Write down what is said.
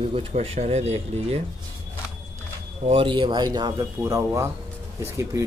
कुछ क्वेश्चन है, देख लीजिए। और ये भाई यहाँ पे पूरा हुआ, इसकी।